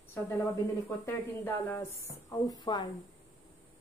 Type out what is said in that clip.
So, dalawa binili ko, $13.05.